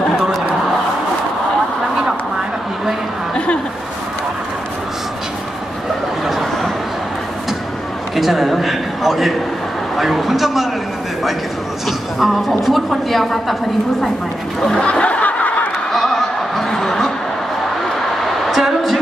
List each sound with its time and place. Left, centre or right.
8.2 s a man's voice: centre
12.2 s a woman's voice: centre
14.8 s snicker: left
15.9 s chuckle: centre
18.5 s a sound: centre